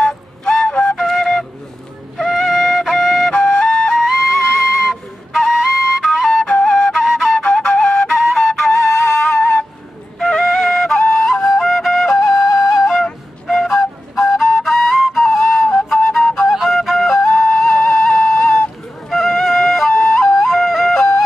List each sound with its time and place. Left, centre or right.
0.0 s flute: centre
2.1 s music: centre
3.3 s flute: centre
10.1 s flute: centre